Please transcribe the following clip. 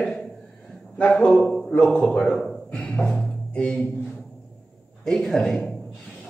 দেখো, লক্ষ্য করো, এইখানে।